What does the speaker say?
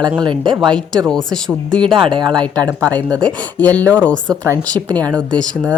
അടയാളങ്ങളുണ്ട്. White rose ശുദ്ധിയുടെ അടയാളമായിട്ടാണ് പറയുന്നത്. Yellow rose ഫ്രണ്ട്ഷിപ്പിനെയാണ് ഉദ്ദേശിക്കുന്നത്.